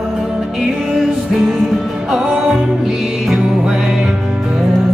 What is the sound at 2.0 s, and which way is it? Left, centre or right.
Music, centre.